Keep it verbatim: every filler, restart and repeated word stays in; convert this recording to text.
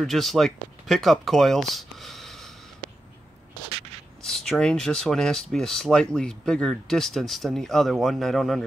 Are just like pickup coils. It's strange, this one has to be a slightly bigger distance than the other one. I don't understand.